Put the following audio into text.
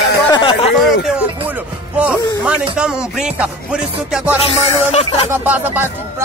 Agora eu tenho orgulho. Pô, mano, então não brinca. Por isso que agora, mano, eu não estrago a base.